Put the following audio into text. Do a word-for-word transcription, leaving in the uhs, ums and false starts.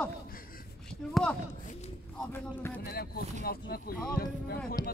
İşte bu. Aferin lan Mehmet. Bu neden koltuğun altına koyuyor? Ben koymadım.